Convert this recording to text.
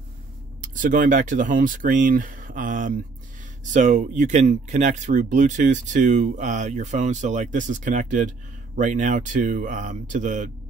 So going back to the home screen, so you can connect through Bluetooth to your phone. So like this is connected right now to the